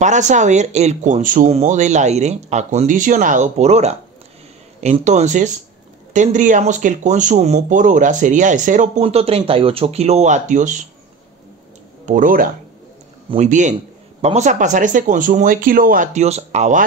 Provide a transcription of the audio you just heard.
Para saber el consumo del aire acondicionado por hora. Entonces, tendríamos que el consumo por hora sería de 0.38 kilovatios por hora. Muy bien, vamos a pasar este consumo de kilovatios a vatios.